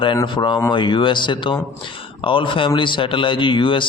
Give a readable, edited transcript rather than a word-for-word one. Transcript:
RN from USA توں۔ آل family settle ہے جی USA۔